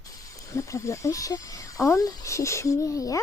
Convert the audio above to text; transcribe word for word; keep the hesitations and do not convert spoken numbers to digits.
Naprawdę, on się, on się śmieje.